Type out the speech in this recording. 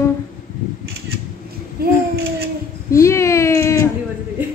ये।